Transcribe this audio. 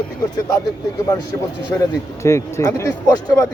ক্ষতি করছে তাদের থেকে মানুষকে বলছি সরে যেতে। ঠিক ঠিক। আমি তো স্পষ্টবাদী।